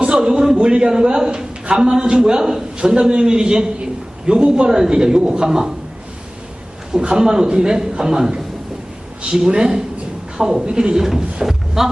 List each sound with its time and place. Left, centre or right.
0.0 s a man's voice: centre
2.7 s a man's voice: right
7.0 s a man's voice: right
9.5 s a man's voice: centre
11.4 s a sound: centre